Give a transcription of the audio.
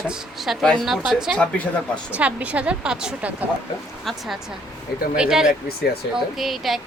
সাথে ওড়না পাচ্ছেন। 26,500। 26,500 টাকা। আচ্ছা আচ্ছা। এটা ম্যাজেন্টা এক পিসই আছে এটা। ওকে, এটা এক।